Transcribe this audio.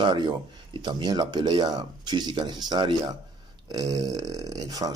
Y también la pelea física necesaria en Francia.